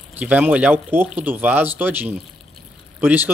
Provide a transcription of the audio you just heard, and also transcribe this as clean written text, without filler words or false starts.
Que vai molhar o corpo do vaso todinho. Por isso que eu